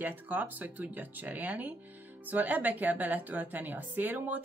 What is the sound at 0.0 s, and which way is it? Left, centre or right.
A woman's voice, right.